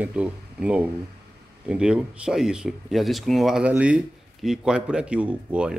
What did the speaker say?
Novo, entendeu? Só isso. E às vezes que não vaza ali, que corre por aqui o óleo.